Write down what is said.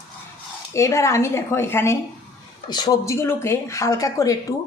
এবার আমি দেখো এখানে সবজিগুলোকে হালকা করে একটু